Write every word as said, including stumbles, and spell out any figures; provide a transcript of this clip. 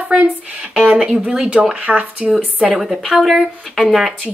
Preference, and that you really don't have to set it with a powder, and that to